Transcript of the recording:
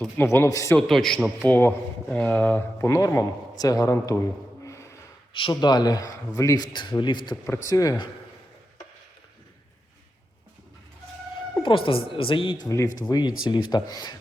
Тут, ну, воно все точно по нормам, це гарантую. Що далі? В ліфт працює. Ну, просто заїдь в ліфт, виїдь з ліфта.